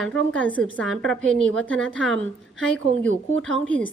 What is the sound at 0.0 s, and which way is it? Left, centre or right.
A woman's voice, centre.